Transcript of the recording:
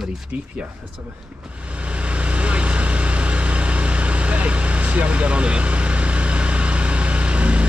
Very deep, yeah. Let's have a... Right. Okay, let's see how we get on here.